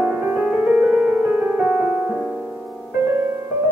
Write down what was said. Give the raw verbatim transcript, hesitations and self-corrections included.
(no speech)